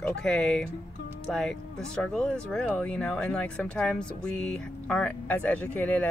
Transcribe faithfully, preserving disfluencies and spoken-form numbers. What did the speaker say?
Okay, like the struggle is real, you know, and like sometimes we aren't as educated.